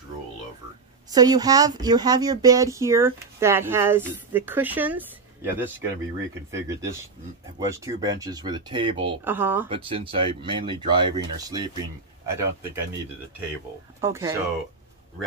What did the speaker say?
Drool over. So you have your bed here that has the cushions. Yeah, this is going to be reconfigured. This was two benches with a table. But since I mainly driving or sleeping, I don't think I needed a table. Okay. So